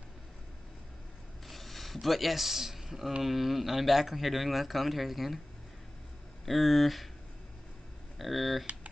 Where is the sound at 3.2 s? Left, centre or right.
Centre.